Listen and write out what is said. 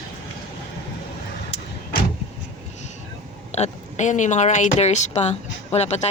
At ayan, may mga riders pa. Wala pa tayo.